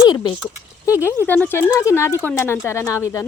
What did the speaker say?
ಇರಬೇಕು. ಹೀಗೆ ಇದನ್ನು ಚೆನ್ನಾಗಿ ನಾದಿಕೊಂಡ ನಂತರ ನಾವಿದನ್ನು.